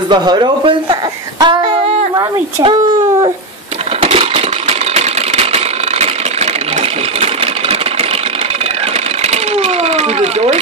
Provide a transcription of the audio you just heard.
Is the hood open? Let me check. See, the door